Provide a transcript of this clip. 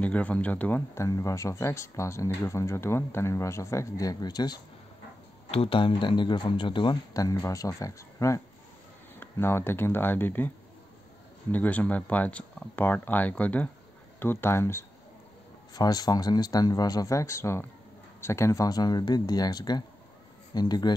Integral from 0 to 1 tan inverse of x plus integral from 0 to 1 tan inverse of x dx, which is 2 times the integral from 0 to 1 tan inverse of x, right? Now taking the IBP, integration by parts, part I equal to 2 times first function is tan inverse of x, so second function will be dx, okay? Integration.